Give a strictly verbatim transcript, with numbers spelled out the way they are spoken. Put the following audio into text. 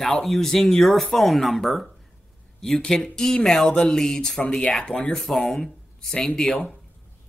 Without using your phone number. You can email the leads from the app on your phone. Same deal.